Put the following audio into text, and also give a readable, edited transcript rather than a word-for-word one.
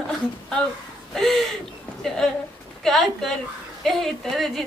अब का कर यही तरह।